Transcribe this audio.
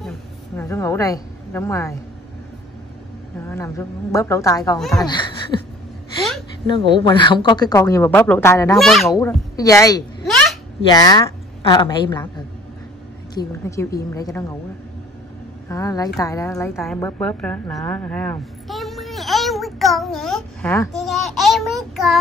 Nằm xuống ngủ đây, đúng rồi. Nó nằm xuống bóp lỗ tai con người ta. Nó ngủ mà nó không có cái con gì mà bóp lỗ tai là nó không có ngủ đó. Cái gì? Dạ. À, mẹ im lặng. Ừ. Nó kêu im để cho nó ngủ đó. Đó, lấy tay đó, lấy tay bóp bóp đó, đó, thấy không? Em mới còn nhẹ. Hả? Em mới còn.